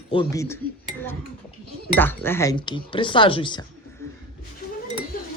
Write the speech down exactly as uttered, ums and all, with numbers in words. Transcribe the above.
Обід. Да, легенький. Присаджуйся.